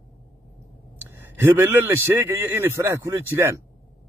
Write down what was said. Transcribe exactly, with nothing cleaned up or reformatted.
Hebello la sheegaya inay faraha kula jiraan.